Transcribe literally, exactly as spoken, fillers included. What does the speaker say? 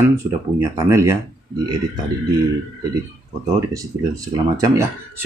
Sudah punya thumbnail ya, diedit tadi, di edit foto, dikasih tulisan segala macam ya.